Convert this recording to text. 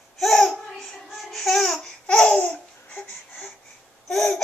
Oh my God.